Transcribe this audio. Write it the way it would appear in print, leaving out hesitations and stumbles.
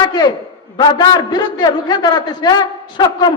বাধার বিরুদ্ধে রুখে দাঁড়াতে সে সক্ষম।